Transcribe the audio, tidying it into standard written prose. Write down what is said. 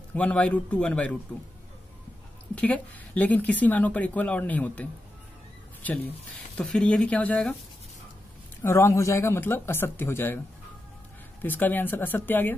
1 by root 2, 1 by root 2, ठीक है, लेकिन किसी मानों पर इक्वल और नहीं होते। चलिए, तो फिर ये भी क्या हो जाएगा, रॉन्ग हो जाएगा, मतलब असत्य हो जाएगा। तो इसका भी आंसर असत्य आ गया।